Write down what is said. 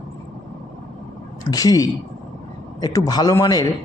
ঘি, একটু ভালো মানের।